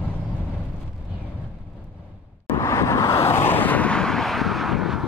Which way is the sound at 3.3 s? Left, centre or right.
Left.